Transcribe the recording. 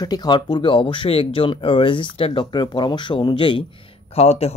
এটি খাওয়ার পূর্বে অবশ্যই একজন রেজিস্টার্ড ডক্টরের পরামর্শ অনুযায়ী খাওয়াতে হয়।